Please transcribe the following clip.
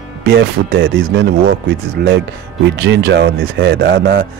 Barefooted, he's going to walk with his leg with ginger on his head, and